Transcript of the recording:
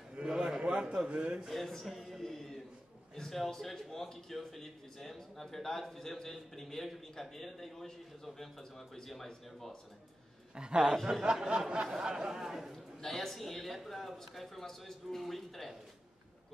Pela quarta vez. Esse é o Search Monkey que eu e o Felipe fizemos. Na verdade, fizemos ele primeiro de brincadeira, daí hoje resolvemos fazer uma coisinha mais nervosa, né? Daí assim, ele é para buscar informações do Wikitravel.